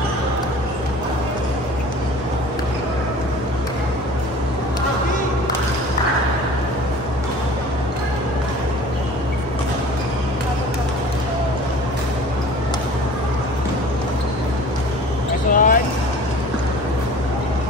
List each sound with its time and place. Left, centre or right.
15.5 s vehicle: left